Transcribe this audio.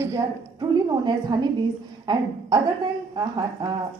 They are truly known as honeybees, and other than